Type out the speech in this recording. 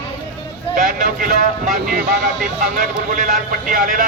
92 kilo माती विभागातील अंगद बुलबुले लाल पट्टी आलेला.